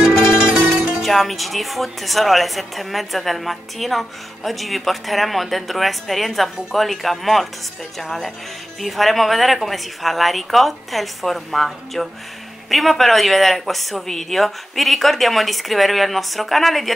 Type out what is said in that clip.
Ciao amici di Food, sono le 7:30 del mattino. Oggi vi porteremo dentro un'esperienza bucolica molto speciale. Vi faremo vedere come si fa la ricotta e il formaggio. Prima però di vedere questo video vi ricordiamo di iscrivervi al nostro canale e di